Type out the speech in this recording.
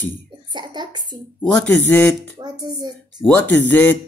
It's a taxi. What is it? What is it? What is it?